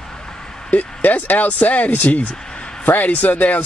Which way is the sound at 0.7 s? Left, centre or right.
Left.